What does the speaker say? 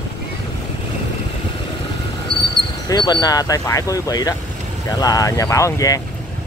Phía bên tay phải của quý vị đó sẽ là nhà báo An Giang.